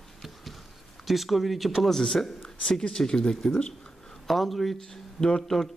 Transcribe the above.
Discovery 2 Plus ise 8 çekirdeklidir. Android 4.4.